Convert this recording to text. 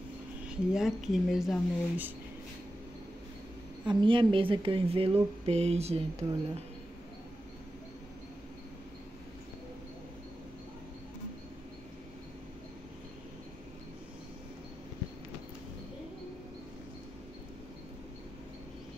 E aqui, meus amores, a minha mesa que eu envelopei, gente, olha.